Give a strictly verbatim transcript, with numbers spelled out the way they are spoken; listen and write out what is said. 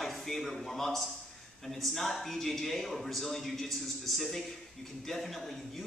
My favorite warm-ups, and it's not B J J or Brazilian Jiu-Jitsu specific. You can definitely use